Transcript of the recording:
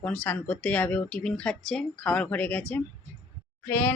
স্নান করতে যাবে, ও টিফিন খাচ্ছে, খাওয়ার ঘরে গেছে। ফ্রেন্ড।